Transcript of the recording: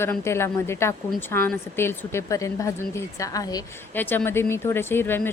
गरम तेलामध्ये टाकून छान असं तेल सुटेपर्यंत भाजून घ्यायचं आहे. याच्यामध्ये मी थोड्याशा हिरव्या